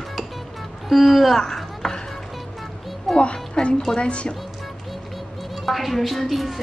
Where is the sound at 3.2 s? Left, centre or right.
Left.